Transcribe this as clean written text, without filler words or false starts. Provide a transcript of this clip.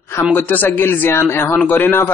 ham goittó saigíl ziyán ehón gorí no.